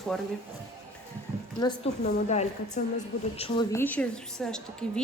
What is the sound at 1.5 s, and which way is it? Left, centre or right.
A woman's voice, centre.